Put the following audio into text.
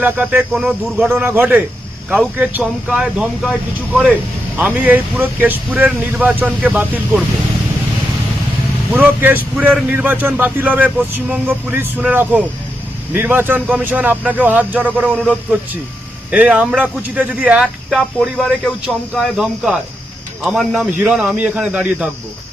এলাকাতে কোনো দুর্ঘটনা ঘটে, কাউকে চমকায় ধমকায় কিছু করে, আমি এই পুরো কেশপুরের নির্বাচনকে বাতিল করব। পুরো কেশপুরের নির্বাচন বাতিল হবে। পশ্চিমবঙ্গ পুলিশ শুনে রাখো, নির্বাচন কমিশন আপনাকেও হাত জড়ো করে অনুরোধ করছি, এই আমড়াকুচিতে যদি একটা পরিবারে কেউ চমকায় ধমকায়, আমার নাম হিরণ, আমি এখানে দাঁড়িয়ে থাকবো।